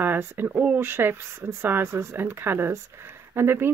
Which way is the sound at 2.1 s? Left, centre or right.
Right.